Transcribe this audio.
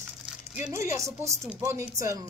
You know you're supposed to burn it.